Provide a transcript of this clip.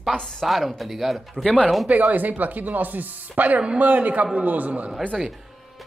Passaram, tá ligado? Porque, mano, vamos pegar o exemplo aqui do nosso Spider-Man cabuloso, mano. Olha isso aqui.